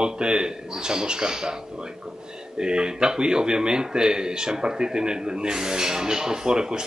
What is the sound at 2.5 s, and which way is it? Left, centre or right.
A man's voice, right.